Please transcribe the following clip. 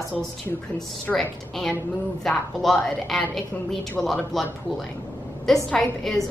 Vessels to constrict and move that blood, and it can lead to a lot of blood pooling. This type is